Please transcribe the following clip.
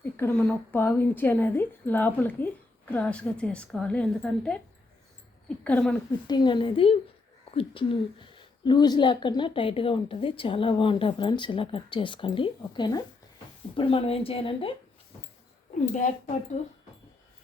ఇక్కడ మనం పావు ఇంచి అనేది లోపలికి క్రాస్గా చేసుకోవాలి. ఎందుకంటే ఇక్కడ మనకు ఫిట్టింగ్ అనేది లూజ్ లేకుండా టైట్గా ఉంటుంది, చాలా బాగుంటుంది ఫ్రెండ్స్. ఇలా కట్ చేసుకోండి, ఓకేనా. ఇప్పుడు మనం ఏం చేయాలంటే బ్యాక్ పార్ట్.